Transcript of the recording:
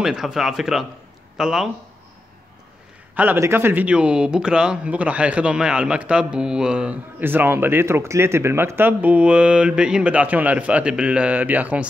على فكرة طلعوا. هلا بدي كفي الفيديو بكره، بكره حياخذهم معي على المكتب وازرعهم. بدي اترك 3 بالمكتب والباقيين بدي أعطيهم لرفقاتي بياخون.